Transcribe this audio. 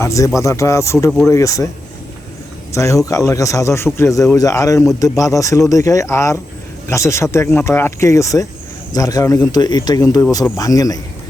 আর যে বাধাটা ছুটে পড়ে গেছে, যাই হোক আল্লাহর কাছে হাজার শুক্রিয়া যে ওই যে আরের মধ্যে বাধা ছিল দেখে আর গাছের সাথে এক মাথা আটকে গেছে, যার কারণে কিন্তু এটা কিন্তু এই বছর ভাঙে নাই।